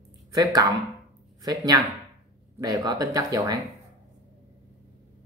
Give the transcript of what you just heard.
Phép cộng, phép nhân đều có tính chất giao hoán.